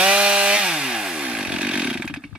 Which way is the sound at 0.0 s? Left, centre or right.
Right.